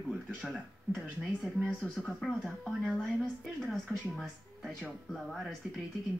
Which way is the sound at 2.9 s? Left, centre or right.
Centre.